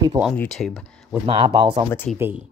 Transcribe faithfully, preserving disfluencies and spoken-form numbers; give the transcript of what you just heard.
People on YouTube with my eyeballs on the T V.